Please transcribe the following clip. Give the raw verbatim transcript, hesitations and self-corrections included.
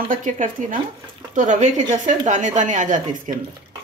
रख के करती ना तो रवे के जैसे दाने दाने आ जाते इसके अंदर।